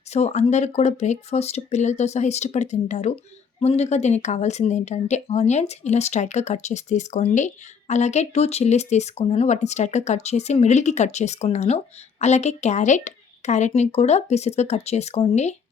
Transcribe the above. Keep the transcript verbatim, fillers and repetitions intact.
So అందరికి కూడా breakfast పిల్లలతో సహా ఇష్టపడి తింటారు. ముందుగా దీనికి కావాల్సింది ఏంటంటే ఆనియన్స్ ఇలా స్ట్రైట్గా కట్ చేసి తీసుకోండి. అలాగే టూ చిల్లీస్ తీసుకున్నాను, వాటిని స్ట్రైట్గా కట్ చేసి మిడిల్కి కట్ చేసుకున్నాను. అలాగే క్యారెట్, క్యారెట్ని కూడా పీసెస్గా కట్ చేసుకోండి.